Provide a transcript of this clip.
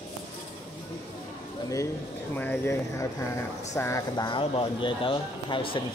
នេះខ្មែរយើងហៅថាផ្សារកដាលបើនិយាយទៅហៅសិន។